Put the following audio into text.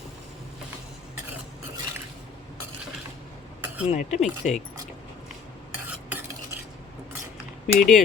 നന്നായിട്ട് മിക്സ് ചെയ്യും. വീഡിയോ.